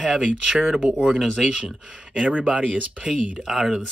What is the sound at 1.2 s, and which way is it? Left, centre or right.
Speech, centre.